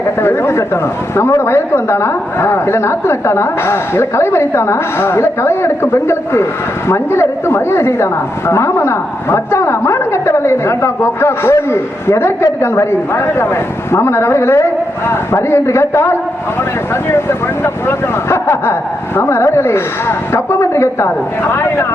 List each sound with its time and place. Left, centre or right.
0.0 s a woman's voice: left